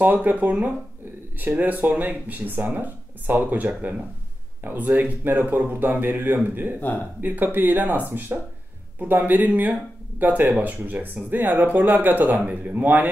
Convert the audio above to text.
Sağlık raporunu şeylere sormaya gitmiş insanlar. Sağlık ocaklarına. Yani uzaya gitme raporu buradan veriliyor mu diye. Ha. Bir kapıya ilan asmışlar. Buradan verilmiyor. GATA'ya başvuracaksınız diye. Yani raporlar GATA'dan veriliyor. Muayene.